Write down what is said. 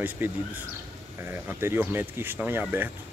Expedidos anteriormente, que estão em aberto.